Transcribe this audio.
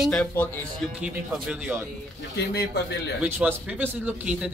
Temple is Yukimi Pavilion. Yukimi Pavilion. Which was previously located